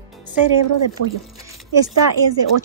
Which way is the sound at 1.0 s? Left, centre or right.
Right.